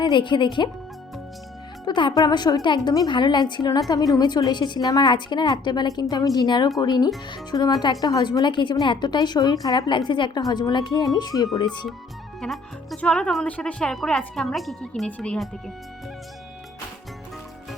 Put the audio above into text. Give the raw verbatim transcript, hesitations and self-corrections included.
দেখে দেখে। তো তারপর আমার শরীরটা একদমই ভালো লাগছিল না, তো আমি রুমে চলে এসেছিলাম। আর আজকে না রাত্রেবেলা কিন্তু আমি ডিনারও করিনি, শুধুমাত্র একটা হজমোলা খেয়েছি। মানে এতটাই শরীর খারাপ লাগছে যে একটা হজমোলা খেয়ে আমি শুয়ে পড়েছি। না তো চলো তোমাদের সাথে শেয়ার করে আজকে আমরা কী কী কিনেছি দীঘা থেকে।